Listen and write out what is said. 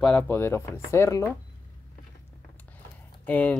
Para poder ofrecerlo. En